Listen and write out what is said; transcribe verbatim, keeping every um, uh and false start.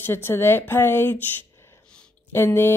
It to that page, and then.